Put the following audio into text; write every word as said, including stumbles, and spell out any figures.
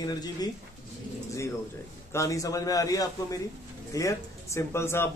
Energy भी zero हो जाएगी। कहानी समझ में आ रही है आपको मेरी? क्लियर? सिंपल सा।